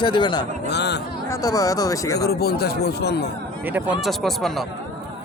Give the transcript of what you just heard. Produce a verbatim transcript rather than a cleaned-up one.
দিবে না? না। এত এত বেশি কেন? এগুলো পঞ্চাশ পঞ্চান্ন। এটা পঞ্চাশ পঁচপান্ন।